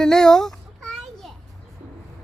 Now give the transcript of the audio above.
Ne o?